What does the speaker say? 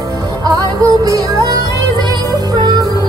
I will be rising from.